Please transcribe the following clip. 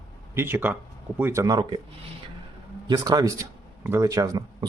Річ, яка купується на роки. Яскравість величезна.